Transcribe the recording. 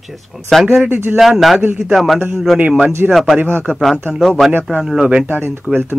చేసుకుంది. సంగారెడ్డి జిల్లా నాగల్గిద్ద మండలంలోని మంజీరా పరివాహక ప్రాంతంలో వన్యప్రాణులను వెంటాడేందుకు వెళ్తున్న